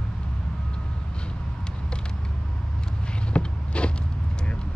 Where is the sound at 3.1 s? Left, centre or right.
Left.